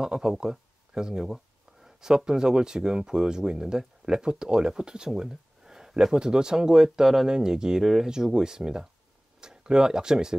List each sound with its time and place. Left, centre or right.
0.0 s speech: centre
7.8 s speech: centre